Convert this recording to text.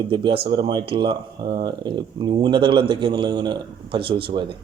വിദ്യാഭ്യാസപരമായിട്ടുള്ള ന്യൂനതകൾ എന്തൊക്കെയാണെന്നുള്ളത് ഇങ്ങനെ പരിശോധിച്ച് പോയത്.